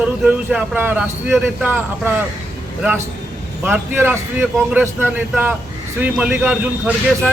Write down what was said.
શરૂ થયું છે. આપણા રાષ્ટ્રીય નેતા, આપણા ભારતીય રાષ્ટ્રીય કોંગ્રેસના નેતા શ્રી મલ્લિકાર્જુન ખડગે સાહેબ.